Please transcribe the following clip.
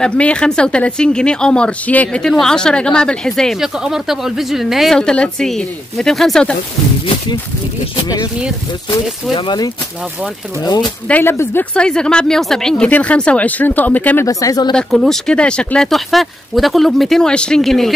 ب 135 جنيه قمر شياك. 210 يا جماعة بالحزام. شياكه قمر، تابعوا الفيديو للنهاية. 35 235. نبيتي. نبيتي كشمير أسود أسود. جملي. الهافان حلو قوي. ده يلبس big size يا جماعة ب 170 جنيه. 225 طقم كامل، بس عايزه أقول لك ده كلوش كده شكلها تحفة، وده كله ب 220 جنيه.